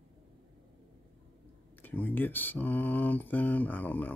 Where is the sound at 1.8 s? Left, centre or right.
Centre.